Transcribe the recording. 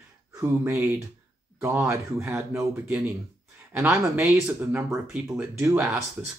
Who made God who had no beginning? And I'm amazed at the number of people that do ask this